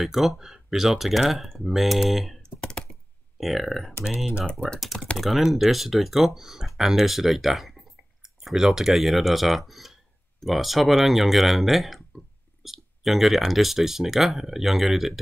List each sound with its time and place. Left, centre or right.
0.0 s speech: centre
2.6 s computer keyboard: centre
3.3 s speech: centre
4.0 s speech: centre
5.1 s speech: centre